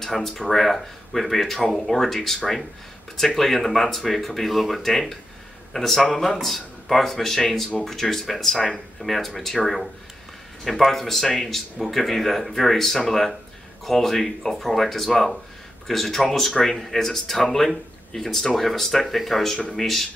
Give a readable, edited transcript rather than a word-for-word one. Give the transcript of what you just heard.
Tons per hour, whether it be a trommel or a deck screen, particularly in the months where it could be a little bit damp. In the summer months, both machines will produce about the same amount of material, and both machines will give you the very similar quality of product as well, because your trommel screen, as it's tumbling, you can still have a stick that goes through the mesh.